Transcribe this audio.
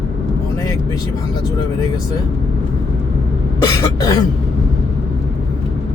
অনেক বেশি ভাঙাচোরা বেড়ে গেছে।